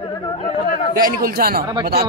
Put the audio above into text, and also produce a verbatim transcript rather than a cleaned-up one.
Danny कुलचाना बता।